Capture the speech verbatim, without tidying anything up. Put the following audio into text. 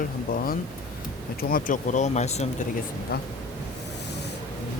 한번 종합적으로 말씀드리겠습니다.